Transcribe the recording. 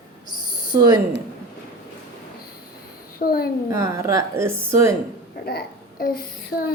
സുൻ. സുൻ. ആ, റഅ്സുൻ. റഅ്സുൻ.